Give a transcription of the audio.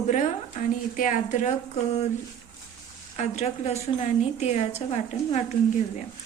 खोबरं आणि इथे अद्रक, लसूण आणि तिळाचं वाटण वाटून घेऊया.